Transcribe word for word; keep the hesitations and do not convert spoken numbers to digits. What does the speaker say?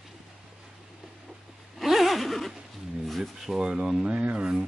The zip slide on there and.